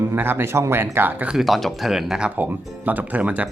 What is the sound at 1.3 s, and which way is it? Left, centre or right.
Speech, centre.